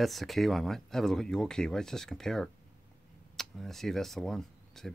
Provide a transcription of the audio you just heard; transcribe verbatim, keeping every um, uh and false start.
That's the keyway, mate. Have a look at your keyway, just compare it. Uh, see if that's the one. See.